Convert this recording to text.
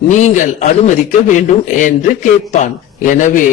நீங்கள் அனுமதிக்க வேண்டும் என்று கேட்பான். எனவே